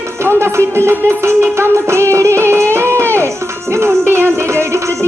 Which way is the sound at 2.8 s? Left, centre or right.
Right.